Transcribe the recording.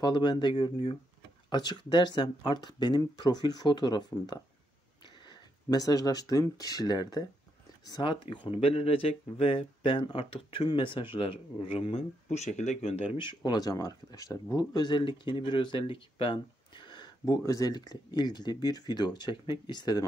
Kapalı bende görünüyor. Açık dersem artık benim profil fotoğrafımda mesajlaştığım kişilerde saat ikonu belirecek ve ben artık tüm mesajlarımı bu şekilde göndermiş olacağım arkadaşlar. Bu özellik yeni bir özellik. Ben bu özellikle ilgili bir video çekmek istedim.